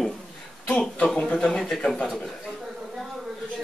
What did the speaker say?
Tutto completamente campato per aria.